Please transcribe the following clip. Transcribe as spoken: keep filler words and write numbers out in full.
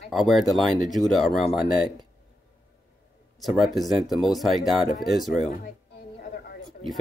I wear the Lion of Judah around my neck to represent the Most High God of Israel. You